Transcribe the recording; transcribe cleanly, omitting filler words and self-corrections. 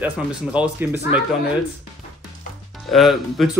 Erstmal ein bisschen rausgehen, ein bisschen McDonald's. Willst du